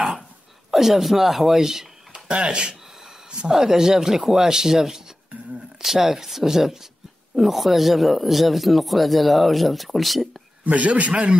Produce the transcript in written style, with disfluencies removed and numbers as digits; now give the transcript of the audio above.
وجابت معها حوايج. اش؟ هكا جابت الكواش، جابت تشاكت، وجابت النقلة، جابت النقلة ديالها وجابت كل شيء. ما جابش معاه.